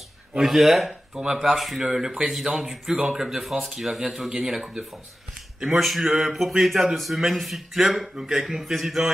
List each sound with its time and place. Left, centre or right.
0.4 s speech: centre